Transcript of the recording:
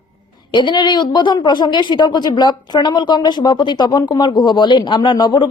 এদিনের এই উদ্বোধন প্রসঙ্গে শীতলকুচি ব্লক তৃণমূল কংগ্রেস সভাপতি তপন কুমার গুহ বলেন, আমরা নবরূপে।